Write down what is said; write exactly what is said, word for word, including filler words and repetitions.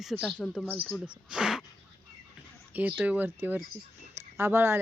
दिसत असेल तुम्हाला थोडंसं. येतोय वरती वरती आबाळ आले.